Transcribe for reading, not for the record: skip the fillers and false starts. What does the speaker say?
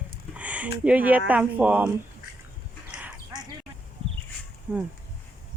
เยอะแยะตามฟอร์ม